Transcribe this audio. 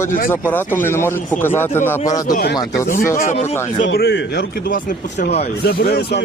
Ходять з апаратом і не можуть показати на апарат документи. От це все питання. Забери. Я руки до вас не посягаю. Забери свої.